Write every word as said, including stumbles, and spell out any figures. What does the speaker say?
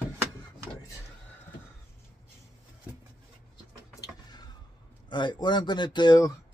Right. Right, what I'm gonna do